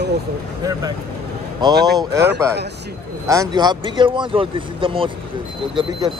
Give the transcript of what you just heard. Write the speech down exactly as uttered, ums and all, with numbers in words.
Also airbag. Oh, airbag. And you have bigger ones or this is the most, the, the biggest?